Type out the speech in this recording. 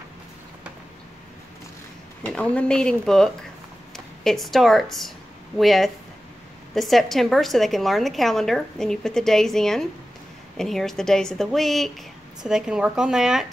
And on the meeting book, it starts with the September so they can learn the calendar. Then you put the days in, and here's the days of the week so they can work on that.